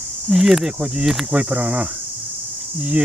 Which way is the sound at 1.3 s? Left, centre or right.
Right.